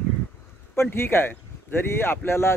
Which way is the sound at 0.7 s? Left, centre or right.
Left.